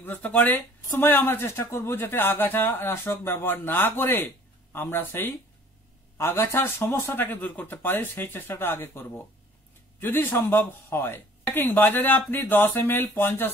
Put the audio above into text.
ক্ষতিগ্রস্ত করে। সময় আমরা চেষ্টা করব যাতে আগাছা নাশক ব্যবহার না করে আমরা সেই আগাছার সমস্যাটাকে দূর করতে পারি, সেই চেষ্টাটা আগে করব যদি সম্ভব হয়। প্যাকিং বাজারে আপনি 10 ml, 50